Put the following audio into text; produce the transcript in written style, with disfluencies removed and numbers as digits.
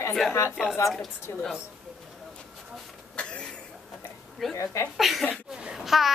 And the hat falls off, it's too loose. Okay. You're okay? Hi.